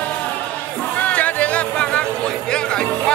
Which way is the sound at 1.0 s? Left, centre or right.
Left.